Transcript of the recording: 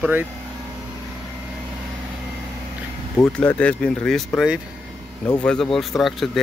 Sprayed. Bootlet has been resprayed. No visible structure.